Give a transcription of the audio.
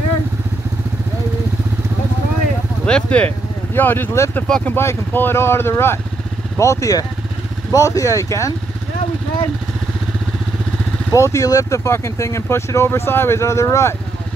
Maybe. Let's try it. Lift it. Yo, just lift the fucking bike and pull it out of the rut. Both of you. Both of you, you can. Yeah, we can. Both of you lift the fucking thing and push it over sideways out of the rut.